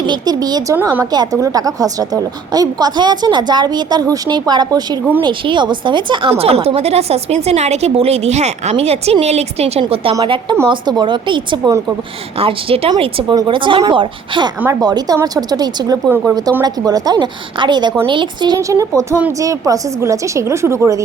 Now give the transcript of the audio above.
ব্যক্তির বিয়ের জন্য আমাকে এতগুলো টাকা খসড়াতে হলো। ওই কথায় আছে না, যার বিয়ে তার হুঁশ নেই, পাড়াপড়শির ঘুম নেই, সেই অবস্থা হয়েছে আমার। চলো তোমাদের আর সাসপেন্সে না রেখে বলেই দিই, হ্যাঁ আমি যাচ্ছি নেল এক্সটেনশন করতে। আমার একটা মস্ত বড় একটা ইচ্ছে পূরণ করবো, আর যেটা আমার ইচ্ছে পূরণ করেছে আমার বর। হ্যাঁ, আমার বরই তো আমার ছোটো ছোটো ইচ্ছেগুলো পূরণ করবে, তোমরা কি বলো তাই না? আর এই দেখো, নেল এক্সটেনশনের প্রথম যে প্রসেসগুলো আছে সেগুলো শুরু করে দিই।